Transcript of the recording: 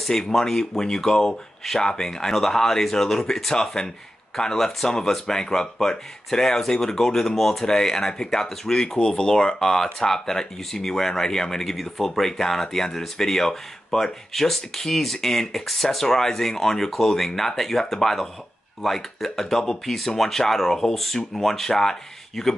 Save money when you go shopping. I know the holidays are a little bit tough and kind of left some of us bankrupt, but today I was able to go to the mall today and I picked out this really cool velour top that you see me wearing right here. I'm going to give you the full breakdown at the end of this video, but just the keys in accessorizing on your clothing. Not that you have to buy the like a double piece in one shot or a whole suit in one shot. You could